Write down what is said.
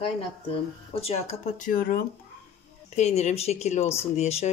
Kaynattım. Ocağı kapatıyorum. Peynirim şekilli olsun diye şöyle.